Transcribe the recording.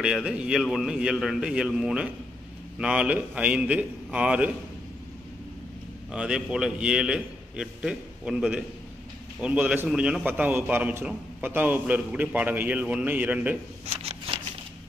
கிடையாது. இயல் 1, இயல் 2, இயல் 3, 4, 5, 6, அதே போல் 7, 8, 9. 9 லெசன் முடிஞ்சோன்னா 10ஆம் வகுப்பு ஆரம்பிச்சிடும். 10ஆம் வகுப்பில் இருக்கக்கூடிய பாடங்கள் இயல் 1, 2.